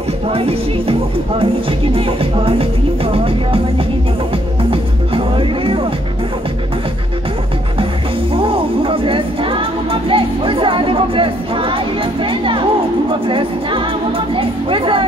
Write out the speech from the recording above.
Are you cheese? Are you chicken? Are you beef? Are you money? Are you? Ooh, my bless. Now my bless. What's my bless? Ooh, my bless. Now my bless. What's